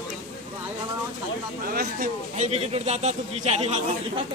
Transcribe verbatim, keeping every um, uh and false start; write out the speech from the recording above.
भाई विकेट उड़ जाता तो बेचारी बात।